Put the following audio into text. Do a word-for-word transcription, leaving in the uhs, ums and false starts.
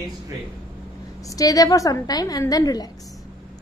Straight. Stay there for some time and then relax.